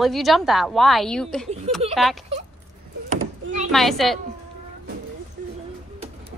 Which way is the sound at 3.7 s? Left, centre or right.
Centre.